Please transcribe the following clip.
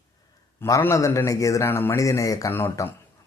மரண தண்டனைக்கு எதிரான மனிதநேய கண்ணோட்டம்.